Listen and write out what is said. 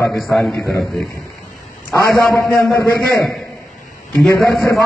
पाकिस्तान की तरफ देखें। आज आप अपने अंदर देखें कि ये दर्द सिर्फ।